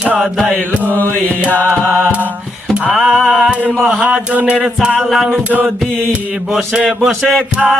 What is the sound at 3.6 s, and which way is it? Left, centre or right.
Music, centre.